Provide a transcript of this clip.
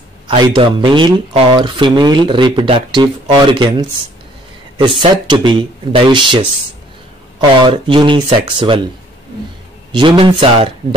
either male or female reproductive organs is said to be dioecious or unisexual. Humans are